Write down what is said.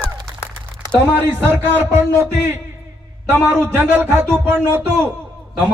તમારી સરકાર પણ નહોતી, તમારું જંગલ ખાતું પણ નહોતું.